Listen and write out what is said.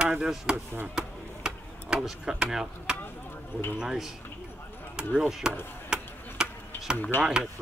Try this with, I was cutting out with a nice, real sharp, some dry hickory.